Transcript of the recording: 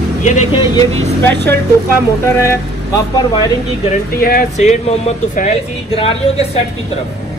ये देखें, ये भी स्पेशल टोका मोटर है, कॉपर वायरिंग की गारंटी है, सेठ मोहम्मद तुफैल की। गरारियों के सेट की तरफ।